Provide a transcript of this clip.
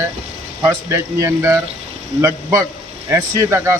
first બેચની અંદર લગભગ 80%